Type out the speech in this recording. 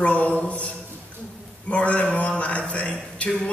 Roles, more than one, I think. To